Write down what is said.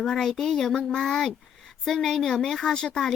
วาไรตี้เยอะมากๆ ซึ่งในเหนือเมฆาชะตา